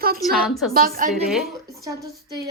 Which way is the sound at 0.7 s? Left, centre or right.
Right.